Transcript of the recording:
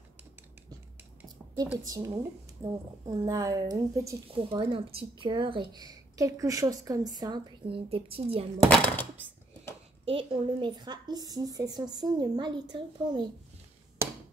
Des petits moules. Donc on a une petite couronne, un petit cœur et quelque chose comme ça, puis des petits diamants. Oups. Et on le mettra ici, c'est son signe My Little Pony.